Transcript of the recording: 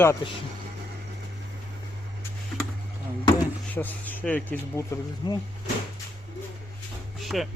Ще. Так, де? Зараз ще якийсь бутер візьму. Ще.